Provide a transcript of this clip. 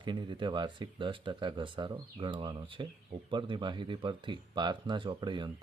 બાકીની રીતે વાર્ષિક 10% ઘસારો ગણવાનો છે. ઉપરની માહિતી પરથી પાર્થના ચોપડે.